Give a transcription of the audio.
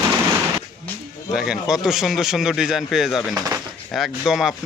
দেখেন কত সুন্দর সুন্দর ডিজাইন পেয়ে যাবেন একদম।